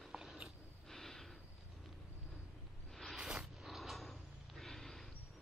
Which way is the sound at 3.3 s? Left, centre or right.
Centre.